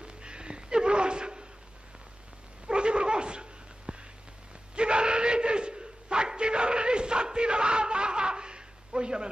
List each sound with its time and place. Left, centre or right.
0.0 s a sound: right
2.6 s dog: right
4.7 s gasp: right